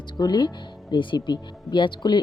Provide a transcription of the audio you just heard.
Koli recipe. পেঁয়াজকলি।